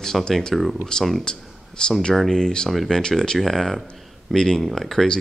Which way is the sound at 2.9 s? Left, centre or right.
Centre.